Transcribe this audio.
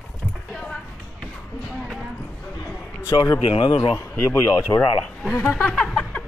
小吃冰了都中，也不要求啥了。